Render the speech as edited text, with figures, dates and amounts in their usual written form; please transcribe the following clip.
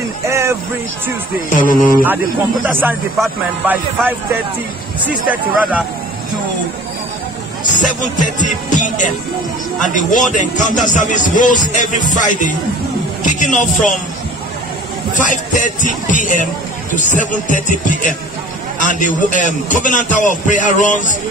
Every Tuesday at the Computer Science Department by 5:30, 6:30 rather, to 7:30 p.m. And the World Encounter Service holds every Friday, kicking off from 5:30 p.m. to 7:30 p.m. And the Covenant Hour of Prayer runs.